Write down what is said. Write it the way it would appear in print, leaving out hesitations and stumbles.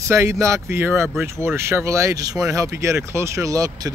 Saeed Naqvi here at Bridgewater Chevrolet. Just want to help you get a closer look to